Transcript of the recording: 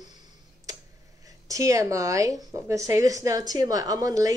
TMI, I'm going to say this now, TMI, I'm on